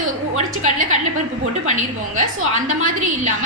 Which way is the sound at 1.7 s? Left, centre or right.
Right.